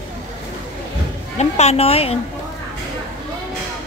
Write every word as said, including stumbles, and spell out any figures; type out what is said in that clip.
น้ำปลาน้อย.